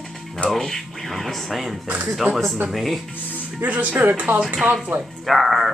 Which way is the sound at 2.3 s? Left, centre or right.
Right.